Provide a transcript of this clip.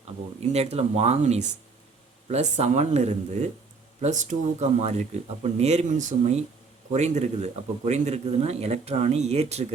அப்போது இந்த இடத்துல மாங்கனீஸ் +7லேருந்து +2க்காக மாறி இருக்குது. அப்போ நேர்மின் சுமை குறைந்திருக்குது. அப்போ குறைந்திருக்குதுன்னா எலக்ட்ரானை ஏற்றிருக்குது.